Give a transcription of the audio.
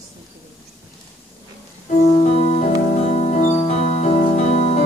(no speech)